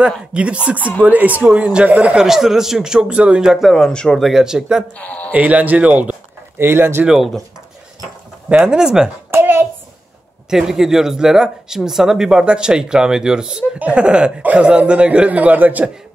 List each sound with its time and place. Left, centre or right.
0.3 s speech: centre
2.2 s a man's voice: centre
4.2 s speech: centre
4.9 s a man's voice: centre
5.3 s speech: centre
6.6 s speech: right
7.1 s a man's voice: centre
8.6 s speech: centre
9.3 s hands: right
10.5 s speech: centre; by 15.9 s right